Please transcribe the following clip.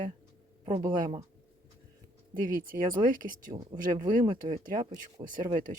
Проблема. Дивіться, я з легкістю вже вимитою тряпочкою, серветочкою.